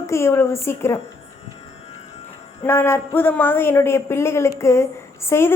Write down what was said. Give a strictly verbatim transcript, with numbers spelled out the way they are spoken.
எவ்வளவு சீக்கிரம் நான் அற்புதமாக என்னுடைய பிள்ளைகளுக்கு செய்து.